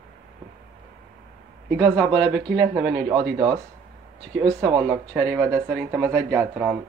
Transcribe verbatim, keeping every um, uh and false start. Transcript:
Igazából ebből ki lehetne venni, hogy Adidas, csak össze vannak cserélve, de szerintem ez egyáltalán.